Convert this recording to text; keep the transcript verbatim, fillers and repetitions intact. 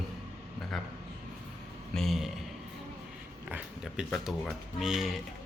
นะครับ นี่ อ่ะเดี๋ยวปิดประตูก่อนมี